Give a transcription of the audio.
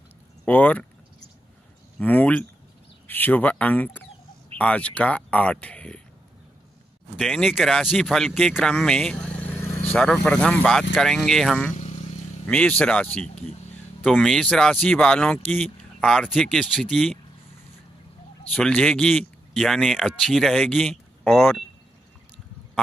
और मूल शुभ अंक आज का 8 है। दैनिक राशि फल के क्रम में सर्वप्रथम बात करेंगे हम मेष राशि की। तो मेष राशि वालों की आर्थिक स्थिति सुलझेगी यानी अच्छी रहेगी और।